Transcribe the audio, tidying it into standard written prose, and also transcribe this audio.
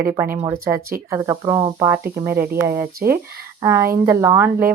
Ready பண்ணி முடிச்சாச்சு. அதுக்கப்புறம் பார்ட்டிக்குமே ரெடி ஆயாச்சு. இந்த லான்லேயே.